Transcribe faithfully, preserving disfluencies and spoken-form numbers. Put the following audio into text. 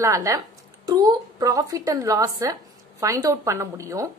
True profit and லாஸை find out பண்ண முடியும்.